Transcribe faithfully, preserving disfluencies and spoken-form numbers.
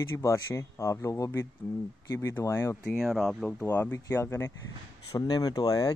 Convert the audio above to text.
जी बारिशें, आप लोगों भी की भी दुआएं होती हैं और आप लोग दुआ भी किया करें। सुनने में तो आया।